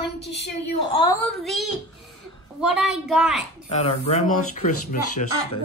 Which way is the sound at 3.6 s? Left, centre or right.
Centre.